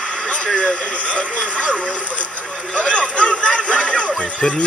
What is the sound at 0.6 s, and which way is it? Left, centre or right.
Speech, left.